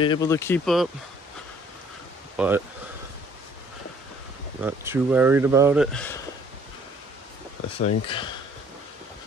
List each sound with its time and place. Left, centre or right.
0.0 s speech: centre
2.3 s speech: centre
4.6 s speech: centre
7.7 s speech: centre